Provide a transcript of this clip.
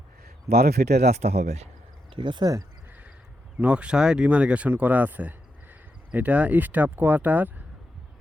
12 ফিটের রাস্তা হবে, ঠিক আছে? নকশায় ডিমার্কেশন করা আছে। এটা স্টাফ কোয়ার্টার।